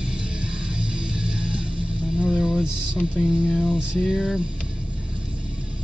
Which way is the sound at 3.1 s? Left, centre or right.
Right.